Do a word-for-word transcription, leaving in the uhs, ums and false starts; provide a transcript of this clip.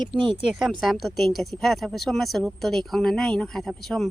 ลิปนี้เจ๊ข้ามสามตัวเต็งกับสิพาท่านผู้ชมมาสรุปตัวเลขของนาไนเนาะค่ะท่านผู้ชม